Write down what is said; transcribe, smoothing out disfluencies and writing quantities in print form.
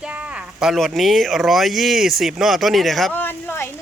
จ้า ปลาโหลดนี้120เนาะตัวนี้เลยครับ อ่อน100